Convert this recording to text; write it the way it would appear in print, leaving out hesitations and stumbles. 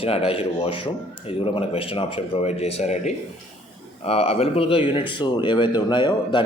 Attached washroom, ఇది కూడా మనకు western option provide చేశారండి. అవైలబుల్గా యూనిట్స్ ఏవైతే ఉన్నాయో దాని.